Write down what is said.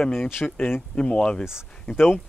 Em imóveis. Então,